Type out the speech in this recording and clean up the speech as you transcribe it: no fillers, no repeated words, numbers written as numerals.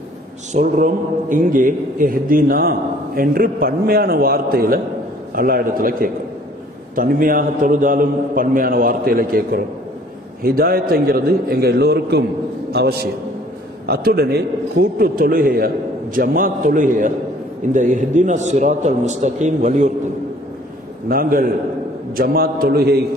சொல்றோம். இங்கே இஹ்தினா என்று பன்மையான வார்த்தையில அல்லாஹ் இடத்துல கேட்கிறோம். தனிமையாக தொழுதாலும் பன்மையான வார்த்தையில கேட்கிறோம். ஹிதாயத்துங்கிறது எங்க எல்லோருக்கும் அவசியம். அத்துடனே கூட்டு தொழுகைய, ஜமாத் தொழுகைய இந்த இஹ்தினா சிராத்தல் முஸ்தகீம் வலியுறுத்தும். நாங்கள் ஜமாத் தொழுகை.